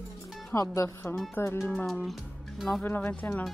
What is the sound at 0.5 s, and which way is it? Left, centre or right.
Speech, left.